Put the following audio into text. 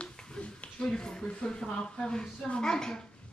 Tu vois, il faut le faire à un frère ou une soeur, un cœur.